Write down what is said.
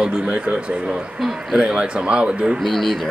Don't do makeup, so you know, it ain't like something I would do. Me neither.